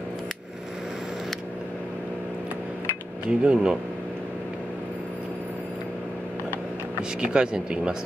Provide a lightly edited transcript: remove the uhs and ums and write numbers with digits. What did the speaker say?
従業員の意識改善といいます。